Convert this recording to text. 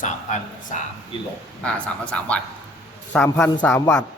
3,003กิโล3,003วัตต์ 3,003 วัตต์